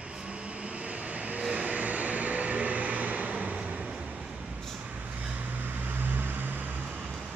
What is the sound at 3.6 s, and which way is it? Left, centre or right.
Train, right.